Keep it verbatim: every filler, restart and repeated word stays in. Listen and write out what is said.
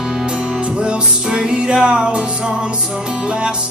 Twelve straight hours on some plastic.